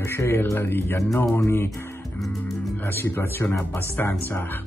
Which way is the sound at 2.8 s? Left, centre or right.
Left.